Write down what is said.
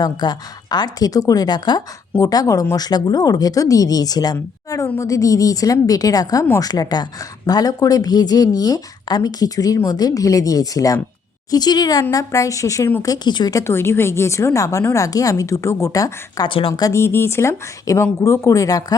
লঙ্কা আর থেতো করে রাখা গোটা গরম মশলাগুলো ওর ভেতর দিয়ে দিয়েছিলাম। এবার ওর মধ্যে দিয়ে দিয়েছিলাম বেটে রাখা মশলাটা। ভালো করে ভেজে নিয়ে আমি খিচুড়ির মধ্যে ঢেলে দিয়েছিলাম। খিচুড়ি রান্না প্রায় শেষের মুখে, খিচুড়িটা তৈরি হয়ে গিয়েছিল। নামানোর আগে আমি দুটো গোটা কাঁচা লঙ্কা দিয়ে দিয়েছিলাম এবং গুঁড়ো করে রাখা।